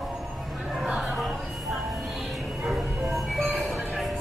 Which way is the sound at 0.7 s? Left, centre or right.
Centre.